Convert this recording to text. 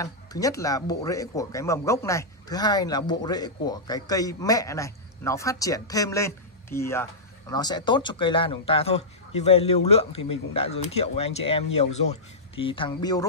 Thứ nhất là bộ rễ của cái mầm gốc này, thứ hai là bộ rễ của cái cây mẹ này nó phát triển thêm lên thì nó sẽ tốt cho cây lan của chúng ta thôi. Thì về liều lượng thì mình cũng đã giới thiệu với anh chị em nhiều rồi. Thì thằng Bio.